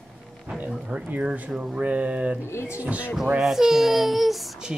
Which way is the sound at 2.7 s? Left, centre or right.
Right.